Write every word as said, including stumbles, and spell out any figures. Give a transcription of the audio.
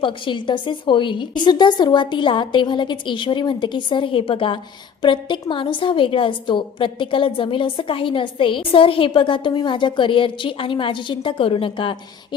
बघशील तसेच होईल. ही सुद्धा सुरुवातीला. तेव्हा लगेच ईश्वरी म्हणते की सर, हे बघा, प्रत्येक माणूस हा वेगळा असतो, प्रत्येकाला जमेल असं काही नसते. सर, हे बघा, तुम्ही माझ्या करिअरची आणि माझी चिंता करू नका.